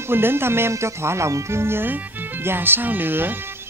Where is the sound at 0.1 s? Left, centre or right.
Right.